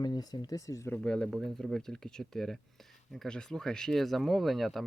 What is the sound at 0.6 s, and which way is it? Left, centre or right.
Speech, left.